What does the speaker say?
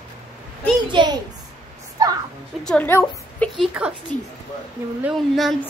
DJs, stop with your little freaky cookies. Your little nuns.